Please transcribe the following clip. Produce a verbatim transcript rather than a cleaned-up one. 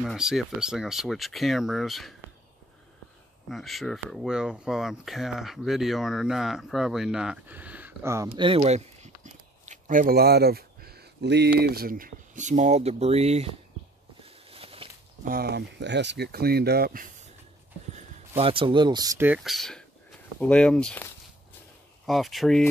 I'm gonna see if this thing will switch cameras. Not sure if it will while I'm videoing or not. Probably not. Um, anyway, I have a lot of leaves and small debris um, that has to get cleaned up. Lots of little sticks, limbs off trees.